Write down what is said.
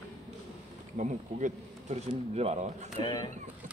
너무 고개 들으시지 마라. 네.